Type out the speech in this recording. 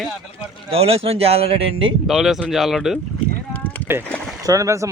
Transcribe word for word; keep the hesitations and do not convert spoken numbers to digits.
ధవళేశ్వరం జాలరెడ్డి అండి. ధవళేశ్వరం జాలరాడు. చూడండి ఫ్రెండ్స్.